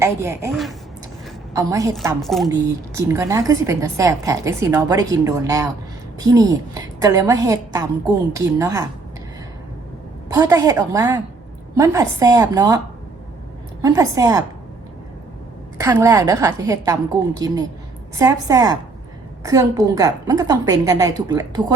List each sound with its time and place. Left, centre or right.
0.0 s a woman's voice: centre
2.2 s a woman's voice: centre
2.5 s a woman's voice: centre
10.3 s a woman's voice: centre
13.8 s a woman's voice: centre
15.8 s a woman's voice: centre